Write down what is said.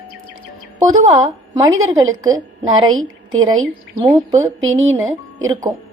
பொதுவா மனிதர்களுக்கு நரை, திரை, மூப்பு, பிணின்னு இருக்கும்.